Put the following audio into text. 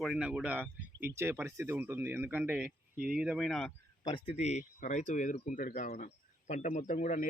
పడినా కూడా ఇచ్చే పరిస్థితి ఉంటుంది. ఎందుకంటే ఈ విధమైన పరిస్థితి రైతు ఎదుర్కొంటాడు. కావున పంట మొత్తం కూడా.